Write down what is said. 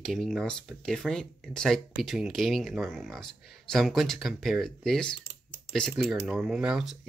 Gaming mouse, but different. It's like between gaming and normal mouse. So I'm going to compare this, basically your normal mouse.